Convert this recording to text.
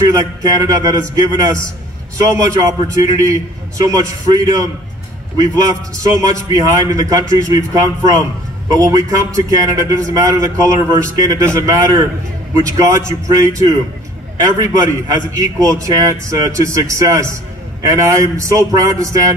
Like Canada that has given us so much opportunity, so much freedom. We've left so much behind in the countries we've come from. But when we come to Canada, it doesn't matter the color of our skin, it doesn't matter which God you pray to. Everybody has an equal chance to success. And I'm so proud to stand.